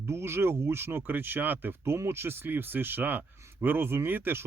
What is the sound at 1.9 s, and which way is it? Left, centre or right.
Speech, right.